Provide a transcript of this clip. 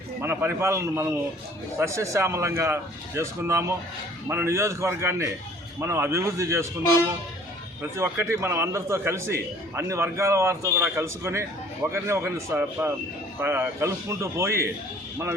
మన పరిపాలనను మనము సస్యశ్యామలంగా చేసుకుందాము. మన నియోజకవర్గాన్ని మనం అభివృద్ధి చేసుకుందాము. ప్రతి ఒక్కటి మనం అందరితో కలిసి అన్ని వర్గాల వారితో కూడా కలుసుకొని ఒకరిని ఒకరిని కలుపుకుంటూ పోయి మనం.